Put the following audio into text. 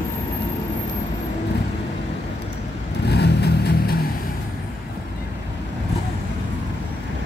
(no speech)